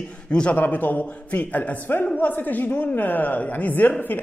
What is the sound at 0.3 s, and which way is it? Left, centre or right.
Speech, left.